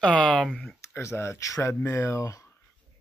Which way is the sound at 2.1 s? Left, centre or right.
Left.